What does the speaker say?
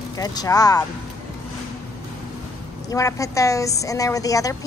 Good job. You want to put those in there with the other